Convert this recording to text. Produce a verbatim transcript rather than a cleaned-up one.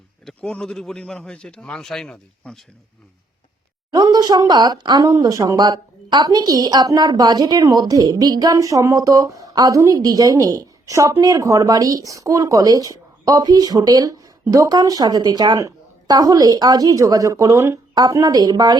এটা কোন নদীর উপর নির্মাণ হয়েছে এটা? মানসাই নদী। মানসাই নদী। আনন্দ সংবাদ, আনন্দ সংবাদ! আপনি কি আপনার বাজেটের মধ্যে বিজ্ঞানসম্মত আধুনিক ডিজাইনে স্বপ্নের ঘরবাড়ি, school, college, office, hotel, দোকান সাজাতে চান? তাহলে আজই যোগাযোগ করুন আপনাদের বাড়ি।